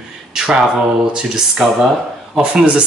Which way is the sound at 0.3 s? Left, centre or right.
Centre.